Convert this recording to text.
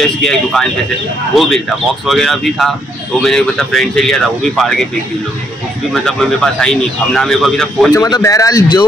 किया एक दुकान पे से, वो बिल था, बॉक्स वगैरह भी था, वो मैंने मतलब फ्रेंड से लिया था, वो भी फाड़ के फेंक दी लोगों ने। कुछ भी मतलब मेरे पास आई नहीं, हम ना मेरे को अभी तक फोन। अच्छा, मतलब बहरहाल जो।